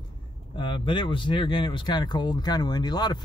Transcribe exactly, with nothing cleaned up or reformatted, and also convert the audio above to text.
Uh, but it was, here again, it was kind of cold and kind of windy. A lot of